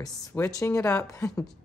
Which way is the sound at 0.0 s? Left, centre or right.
Centre.